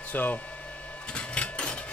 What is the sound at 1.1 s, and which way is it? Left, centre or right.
Cash register, left.